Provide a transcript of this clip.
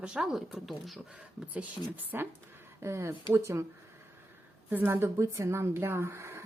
Заважало, і продовжу, бо це ще не все. Потім знадобиться нам для